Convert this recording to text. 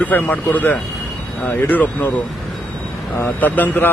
Purify ಮಾಡಿಕೊಡೋದೆ ಯಡಿಯೂರಪ್ಪನವರು. ತದನಂತರ.